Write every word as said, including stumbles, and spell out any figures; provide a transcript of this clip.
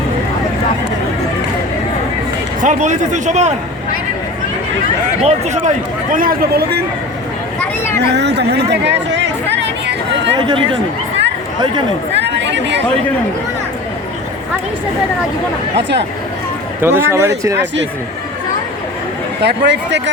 Sir বলে দিচ্ছেন সবার, বলছো সবাই কোনে আসবে বলে দিন। এইখানে, এইখানে, এইখানে, এইখানে। আচ্ছা, তোমাদের সবারই চিনে রাখতেছি। তারপরে ইফতেখার।